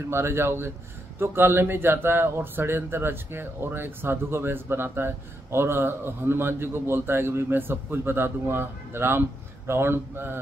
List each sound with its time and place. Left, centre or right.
0.1 s speech: right